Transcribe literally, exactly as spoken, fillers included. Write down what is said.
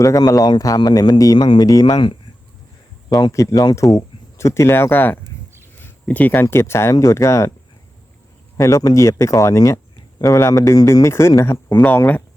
แล้วก็มาลองทำมันเนี่ยมันดีมั่งไม่ดีมั่ง ลองผิดลองถูกชุดที่แล้วก็ วิธีการเก็บสายน้ำหยดก็ ให้รถมันเหยียบไปก่อนอย่างเงี้ย แล้วเวลามันดึงดึงไม่ขึ้นนะครับ ผมลองแล้ว